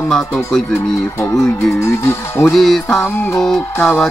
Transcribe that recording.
と小泉法裕二、おじさんごかは。